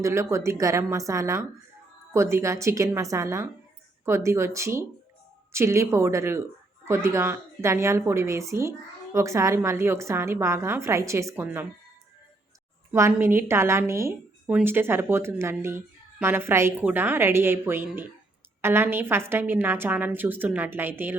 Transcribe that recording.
ఇందులో కొద్ది గరం మసాలా, కొద్దిగా చికెన్ మసాలా, కొద్దిగా వచ్చి చిల్లీ పౌడరు, కొద్దిగా ధనియాల పొడి వేసి ఒకసారి మళ్ళీ ఒకసారి బాగా ఫ్రై చేసుకుందాం. 1 మినిట్ అలానే ఉంచితే సరిపోతుందండి. మన ఫ్రై కూడా రెడీ అయిపోయింది. అలానే ఫస్ట్ టైం మీరు నా ఛానల్ చూస్తున్నట్లయితే.